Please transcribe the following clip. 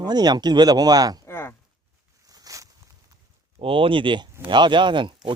มันนี่ยำกินเบิดแล้วผมว่า เออ โอ้นี่ดิเดี๋ยวเดี๋ยวนั่นโอ